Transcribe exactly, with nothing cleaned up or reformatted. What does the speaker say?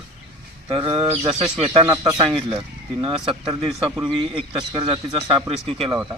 तर जसं श्वेतानं आत्ता सांगितलं, तिनं सत्तर दिवसापूर्वी एक तस्कर जातीचा साप रेस्क्यू केला होता.